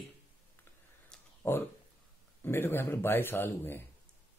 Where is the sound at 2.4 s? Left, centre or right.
Left.